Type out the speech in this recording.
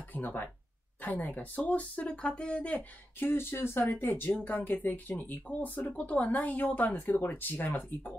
品の場合、体内から消失する過程で吸収されて循環血液中に移行することはないよとあるんですけど、これ違います。移行。